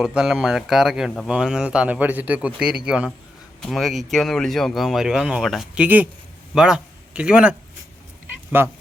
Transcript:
പുറത്ത് നല്ല മഴക്കാറൊക്കെ ഉണ്ട്. അപ്പോൾ അവൻ നല്ല തണുപ്പടിച്ചിട്ട് കുത്തിയിരിക്കുവാണ്. നമുക്ക് കിക്കി ഒന്ന് വിളിച്ച് നോക്കാം, വരുവാന്ന് നോക്കട്ടെ. കിക്കി ബാടാ, കിക്കി മോനെ ബാ.